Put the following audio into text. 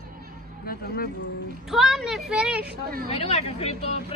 Gata, mai bă. Doamne ferește! Păi numai că crypto.